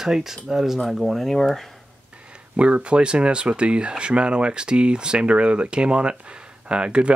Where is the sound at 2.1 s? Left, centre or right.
Right.